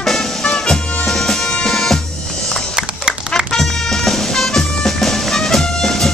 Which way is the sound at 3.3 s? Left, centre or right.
Centre.